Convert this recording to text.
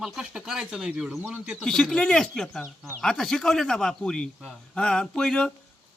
मला कष्ट करायचं नाही तेवढं, म्हणून ते तसं ती शिकलेली असती आता. आता शिकवले बा पुरी. हा, पहिलं.